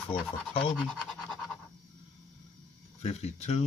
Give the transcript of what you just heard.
4 for Kobe. 52.